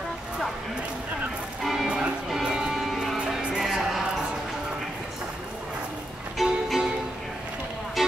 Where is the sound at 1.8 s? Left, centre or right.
Centre.